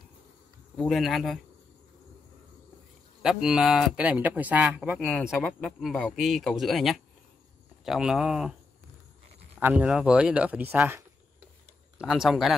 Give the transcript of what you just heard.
Bu lên là ăn thôi. Đắp cái này mình đắp hơi xa, các bác sau bác đắp vào cái cầu giữa này nhá, cho ong nó ăn cho nó với đỡ phải đi xa. Nó ăn xong cái là.